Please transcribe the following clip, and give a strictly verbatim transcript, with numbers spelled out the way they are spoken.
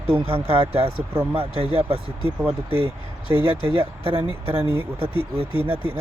ตุงคังคาจะสุพรหมชัยยะประสิทธิภวันตุเตชัยยะชัยยะธรณิธรณีอุทธิอุทินัทิ